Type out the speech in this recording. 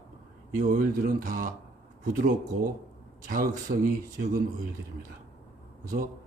이 오일들은 다 부드럽고 자극성이 적은 오일들입니다. 그래서